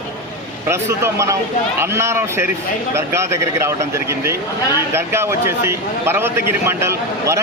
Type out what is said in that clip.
ప్రస్తుతం మనం అన్నారం షరీఫ్ దర్గా దగ్గరికి రావడం జరిగింది. ఈ దర్గా వచ్చేసి పర్వతగిరి మండల్,